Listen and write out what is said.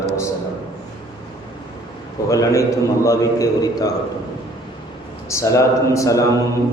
வஸலாம். புகழ் அனைத்தும் அல்லாஹ்விற்கே உரித்தாகட்டும். சலாத்தும் சலாமும்.